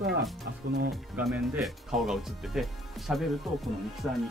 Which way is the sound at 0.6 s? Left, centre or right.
Right.